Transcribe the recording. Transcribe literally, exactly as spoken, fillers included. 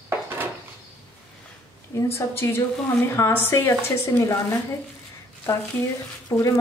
इन सब चीज़ों को हमें हाथ से ही अच्छे से मिलाना है ताकि ये पूरे।